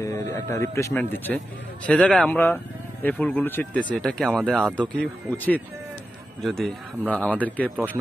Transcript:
একটা রিফ্রেশমেন্ট দিচ্ছে, সে জায়গায় আমরা এই ফুলগুলো ছিঁড়তেছি, এটা কি আমাদের আদৌ কি উচিত? যদি আমরা আমাদেরকে প্রশ্ন।